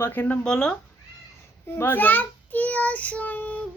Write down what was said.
পাখির নাম বলো। জাতীয়।